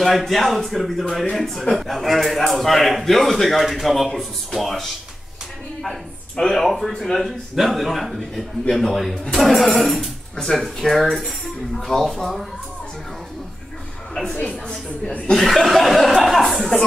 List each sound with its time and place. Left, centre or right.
0.1 s a man's voice: centre
6.4 s a man's voice: centre
9.2 s speech: centre
9.5 s a man's voice: centre
14.2 s a woman's voice: left
15.3 s a man's voice: centre